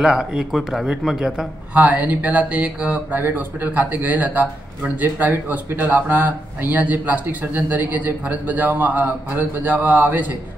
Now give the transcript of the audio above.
એ કોઈ પ્રાઇવેટમાં ગયા હતા? હા, એની પહેલાં તે એક પ્રાઇવેટ હોસ્પિટલ ખાતે ગયેલ હતા, પણ જે પ્રાઇવેટ હોસ્પિટલ આપણા અહીંયા જે પ્લાસ્ટિક સર્જન તરીકે જે ફરજ બજાવવા આવે છે.